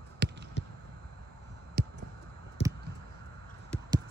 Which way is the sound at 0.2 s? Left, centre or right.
Right.